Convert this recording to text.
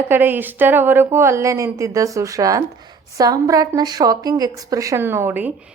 ಕಡೆ ಇಷ್ಟರವರೆಗೂ ಅಲ್ಲೇ ನಿಂತಿದ್ದ ಸುಶಾಂತ್ ಸಾಮ್ರಾಟ್ನ ಶಾಕಿಂಗ್ ಎಕ್ಸ್ಪ್ರೆಷನ್ ನೋಡಿ.